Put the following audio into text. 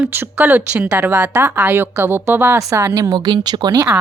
చుక్కలు వచ్చిన తర్వాత ఆ యొక్క ఉపవాసాన్ని ముగించుకొని.